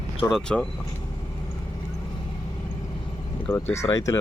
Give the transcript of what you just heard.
చూడొచ్చు. ఇక్కడ వచ్చేసి రైతులు.